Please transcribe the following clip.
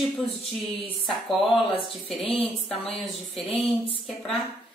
Tipos de sacolas diferentes, tamanhos diferentes, que é pra